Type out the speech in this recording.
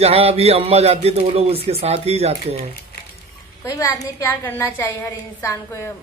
जहाँ अभी अम्मा जाती है तो वो लोग उसके साथ ही जाते हैं। कोई बात नहीं, प्यार करना चाहिए हर इंसान को।